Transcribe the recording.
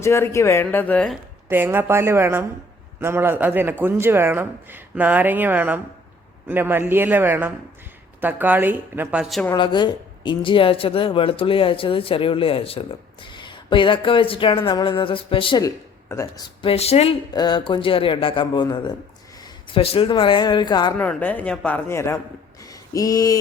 കൊഞ്ച് കറിക്ക് വേണ്ടത് തേങ്ങാപ്പാൽ വേണം, നമ്മൾ അത് തന്നെ കൊഞ്ച് വേണം, നാരങ്ങ വേണം, പിന്നെ മല്ലിയില വേണം, തക്കാളി, പിന്നെ പച്ചമുളക്, ഇഞ്ചി ചതച്ചത്, വെളുത്തുള്ളി ചതച്ചത്, ചെറിയുള്ളി ചതച്ചത്. അപ്പോൾ ഇതൊക്കെ വെച്ചിട്ടാണ് നമ്മൾ ഇന്നത്തെ സ്പെഷ്യൽ കൊഞ്ച് കറി ഉണ്ടാക്കാൻ പോകുന്നത്. സ്പെഷ്യൽ എന്ന് പറയാൻ ഒരു കാരണമുണ്ട്, ഞാൻ പറഞ്ഞുതരാം. ഈ